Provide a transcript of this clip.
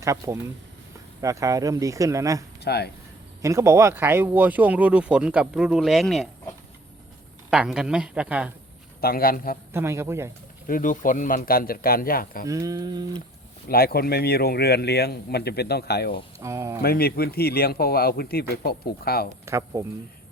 ครับผมราคาเริ่มดีขึ้นแล้วนะ ใช่ เห็นเขาบอกว่าขายวัวช่วงฤดูฝนกับฤดูแล้งเนี่ย ต่างกันไหมราคา ต่างกันครับ ทำไมครับผู้ใหญ่ ฤดูฝนมันการจัดการยากครับ อืม หลายคนไม่มีโรงเรือนเลี้ยง มันจะเป็นต้องขายออก อ๋อ ไม่มีพื้นที่เลี้ยงเพราะว่าเอาพื้นที่ไปเพาะปลูกข้าว ครับผม